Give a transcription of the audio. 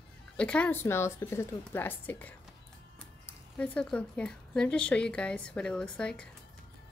It kind of smells because it's plastic. It's so cool. Yeah, let me just show you guys what it looks like.